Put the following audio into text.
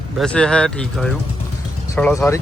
ویسے ہے ٹھیک آ اوہ سالا ساری۔